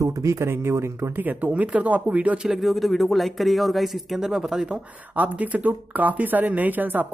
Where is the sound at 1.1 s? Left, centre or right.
Right.